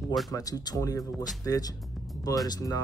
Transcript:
Worth my 220 if it was stitched, but it's not.